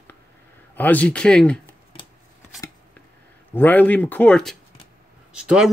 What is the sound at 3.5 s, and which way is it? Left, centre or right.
Speech, centre.